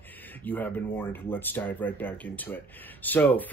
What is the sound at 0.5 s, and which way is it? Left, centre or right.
Speech, centre.